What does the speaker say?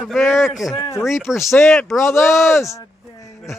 America. 3%, brothers.